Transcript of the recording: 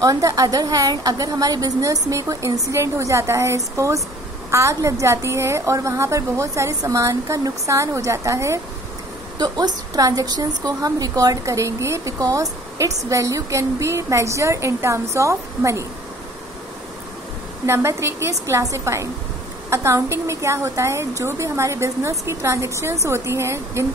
On the other hand, अगर हमारे business में कोई इंसिडेंट हो जाता है, सपोज आग लग जाती है और वहाँ पर बहुत सारे सामान का नुकसान हो जाता है, तो उस ट्रांजैक्शंस को हम रिकॉर्ड करेंगे because its value can be measured in terms of money. Number 3 is classifying. Accounting में क्या होता है, जो भी हमारे बिजनेस की ट्रांजैक्शंस होती हैं जिन